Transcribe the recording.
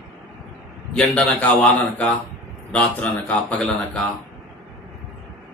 ఎండనక వాననక రాత్రనక పగలనక.